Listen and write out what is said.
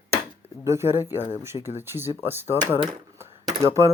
dökerek, yani bu şekilde çizip asite atarak yaparım.